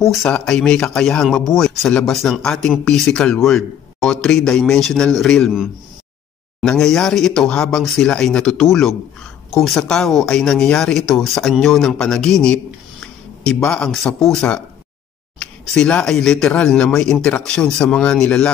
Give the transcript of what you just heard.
Pusa ay may kakayahang mabuhay sa labas ng ating physical world o three-dimensional realm. Nangyayari ito habang sila ay natutulog. Kung sa tao ay nangyayari ito sa anyo ng panaginip, iba ang sa pusa. Sila ay literal na may interaksyon sa mga nilalang.